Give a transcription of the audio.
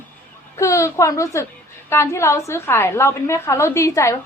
คือความรู้สึกการที่เราซื้อขายเราเป็นแม่ค้าเราดีใจว่า